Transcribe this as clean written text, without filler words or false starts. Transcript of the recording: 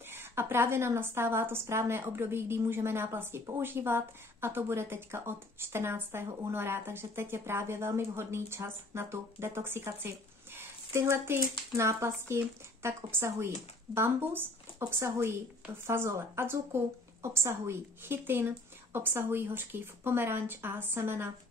A právě nám nastává to správné období, kdy můžeme náplasti používat, a to bude teďka od 14. února, takže teď je právě velmi vhodný čas na tu detoxikaci. Tyhle ty náplasti tak obsahují bambus, obsahují fazole adzuku, obsahují chitin, obsahují hořký pomeranč a semena.